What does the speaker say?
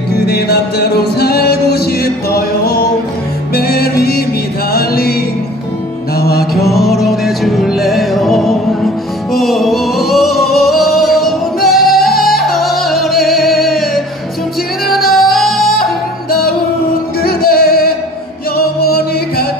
그대 남자로 살고 싶어요. Marry me darling, 나와 결혼해 줄래요? 오, 내 안에 숨쉬는 아름다운 그대 영원히.